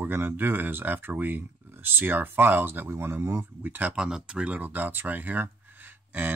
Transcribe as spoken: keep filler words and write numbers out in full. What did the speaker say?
We're gonna do is after we see our files that we wanna move, we tap on the three little dots right here, and